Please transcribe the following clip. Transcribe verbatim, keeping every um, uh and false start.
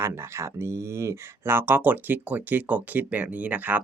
นะครับ นี่เราก็กดคลิกกดคลิกกดคลิกแบบนี้นะครับ